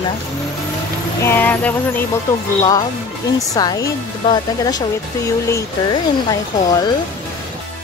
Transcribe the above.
And I wasn't able to vlog inside, but I'm gonna show it to you later in my haul.